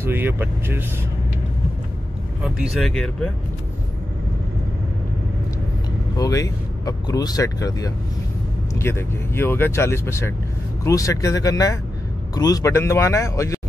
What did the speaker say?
हुई है 25 और तीसरे गियर पे हो गई। अब क्रूज सेट कर दिया, ये देखिए ये हो गया 40 पे set. Cruise set कैसे करना है, क्रूज बटन दबाना है और।